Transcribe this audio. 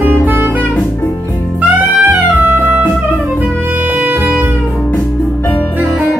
(no speech)